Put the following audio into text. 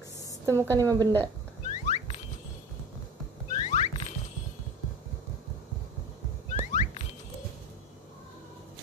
Temukan 5 benda.